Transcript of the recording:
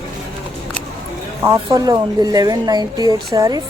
ఆఫర్లో ఉంది. 1198 శారీ.